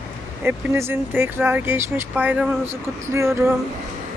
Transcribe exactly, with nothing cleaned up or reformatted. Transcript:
Hepinizin tekrar geçmiş bayramınızı kutluyorum.